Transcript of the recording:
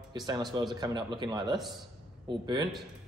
Your stainless welds are coming up looking like this, all burnt.